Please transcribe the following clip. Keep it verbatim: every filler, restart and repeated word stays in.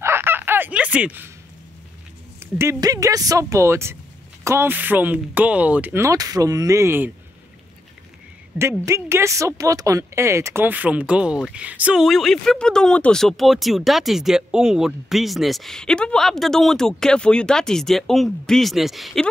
I, I, I, listen, the biggest support come from God, not from men. The biggest support on earth come from God. So if people don't want to support you, that is their own what business. If people up there don't want to care for you, that is their own business. If